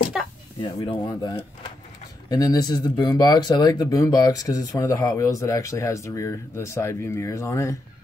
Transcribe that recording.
Yeah, we don't want that. And then this is the boombox. I like the boombox because it's one of the Hot Wheels that actually has the side view mirrors on it.